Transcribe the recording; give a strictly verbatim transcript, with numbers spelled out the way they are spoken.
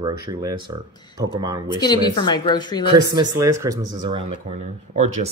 Grocery list or Pokemon wish list. It's gonna be for my grocery list. Christmas list. Christmas is around the corner. Or just